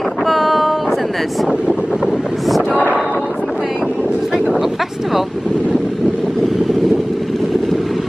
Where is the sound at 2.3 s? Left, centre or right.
Centre.